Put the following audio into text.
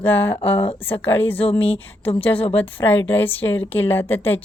सकाळी जो मी तुमच्यासोबत fried rice share केला तर त्याची.